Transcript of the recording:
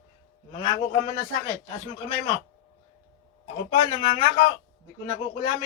Mangako ka muna sa akin. Taas mo kamay mo. Ako po, nangangako. Di ko nakukulamin.